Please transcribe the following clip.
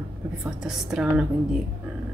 Proprio fatta strana, quindi.